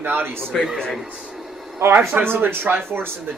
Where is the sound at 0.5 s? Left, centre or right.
Centre.